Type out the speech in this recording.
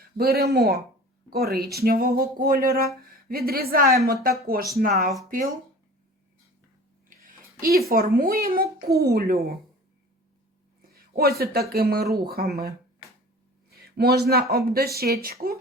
Беремо коричневого кольора, відрізаємо також навпіл і формуємо кулю. Ось такими рухами. Можна об дощечку.